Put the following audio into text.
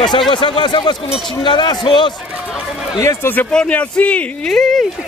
Aguas, aguas, aguas, aguas con los chingadazos. Y esto se pone así.